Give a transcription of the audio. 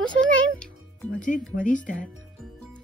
What's her name? What's it? What is that?